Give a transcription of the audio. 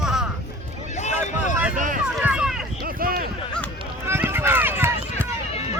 Назад! Назад!